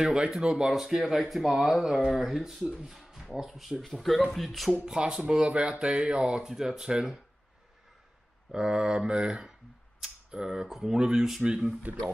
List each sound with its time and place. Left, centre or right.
0.0 s speech: centre
4.8 s speech: centre
8.5 s speech: centre